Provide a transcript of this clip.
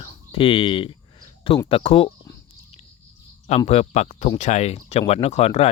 ที่ ทุ่งตะคุ อำเภอปักธงชัย จังหวัดนครรา